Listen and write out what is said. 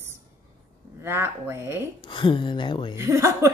That way. That way.